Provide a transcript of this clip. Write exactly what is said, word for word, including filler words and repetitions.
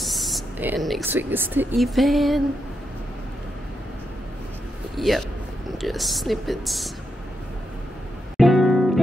And next week is the event. Yep, just snippets.